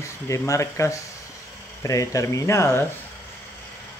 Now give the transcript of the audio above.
De marcas predeterminadas.